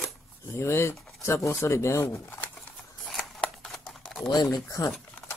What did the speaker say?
因为在公司里边我也没看。